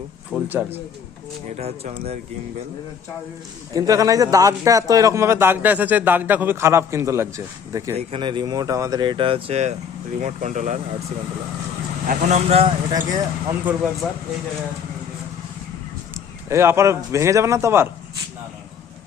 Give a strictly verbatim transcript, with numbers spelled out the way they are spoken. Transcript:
Full charge. এটা হচ্ছে আমাদের গিম্বেল। কিন্তু এখানে এই যে দাগটা এত এরকম ভাবে দাগটা এসেছে, দাগটা খুবই খারাপ কিন্তু লাগছে দেখে। এইখানে রিমোট আমাদের, এটা হচ্ছে remote controller, RC controller. এখন আমরা এটাকে অন করবো একবার এই জায়গায়। এই আবার ভেঙে যাবে না তো আবার? না না।